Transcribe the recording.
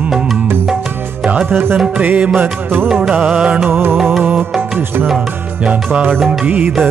രാധതൻ പ്രേമത്തോടാണോ കൃഷ്ണ ഞാൻ പാടും ഗീത.